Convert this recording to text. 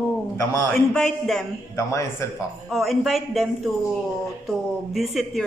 The mine. Invite them. The mine sulfur. Oh, invite them to visit your